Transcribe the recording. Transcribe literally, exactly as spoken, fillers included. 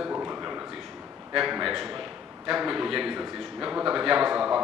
Δεν μπορούμε πλέον να ζήσουμε. Έχουμε έξοδα, έχουμε οικογένειες να ζήσουμε, έχουμε τα παιδιά μας να τα πάμε.